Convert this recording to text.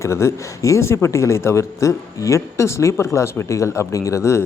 AC பெட்டிகளை தவிர்த்து 8 sleeper class பெட்டிகள் அப்படிங்கிறது.